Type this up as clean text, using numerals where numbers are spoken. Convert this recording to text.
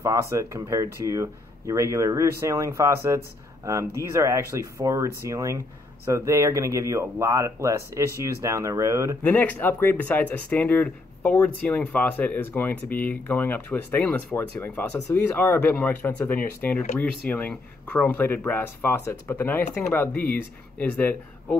Faucet compared to your regular rear sealing faucets. These are actually forward sealing, so they are going to give you a lot less issues down the road. The next upgrade besides a standard forward sealing faucet is going to be going up to a stainless forward sealing faucet. So these are a bit more expensive than your standard rear sealing chrome plated brass faucets. But the nice thing about these is that